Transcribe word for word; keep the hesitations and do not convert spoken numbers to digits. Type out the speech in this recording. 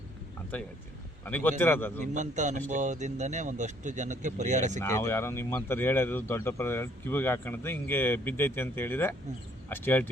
ಅಂತ ಹೇಳ್ತೀನಿ. ನನಗೆ ಗೊತ್ತಿರೋದು ಅದು. ನಿಮ್ಮಂತ ಅನುಭವದಿಂದನೇ ಒಂದಷ್ಟು ಜನಕ್ಕೆ ಪರಿಹಾರ ಸಿಕ್ಕೈತೆ. ನಾವು ಯಾರೋ ನಿಮ್ಮಂಥವ್ರು ಹೇಳೋದು ದೊಡ್ಡ ಪರ ಕಿವಿಗೆ ಹಾಕೋಣದು ಹಿಂಗೆ ಬಿದ್ದೈತೆ ಅಂತ ಹೇಳಿದ್ರೆ ಅಷ್ಟು ಹೇಳ್ತೀವಿ.